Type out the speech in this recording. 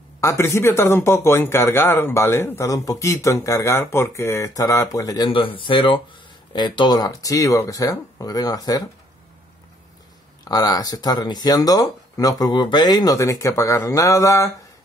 Al principio tarda un poco en cargar, ¿vale? Tarda un poquito en cargar porque estará pues leyendo desde cero todos los archivos, lo que sea, lo que tenga que hacer. Ahora se está reiniciando, no os preocupéis, no tenéis que apagar nada.